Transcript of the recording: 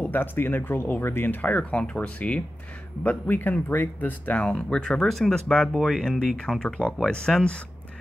That's the integral over the entire contour C, but we can break this down. We're traversing this bad boy in the counterclockwise sense.